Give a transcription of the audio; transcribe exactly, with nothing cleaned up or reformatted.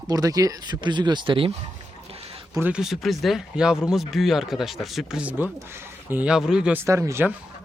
Buradaki sürprizi göstereyim. Buradaki sürpriz de yavrumuz büyüyor arkadaşlar. Sürpriz bu. E, yavruyu göstermeyeceğim.